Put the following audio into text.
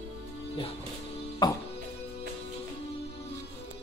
Yeah. Oh.